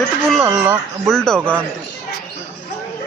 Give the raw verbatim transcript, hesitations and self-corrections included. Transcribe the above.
Pit bull ಅಲ್ಲ, ಬುಲ್ಡಾಗ ಅಂತ.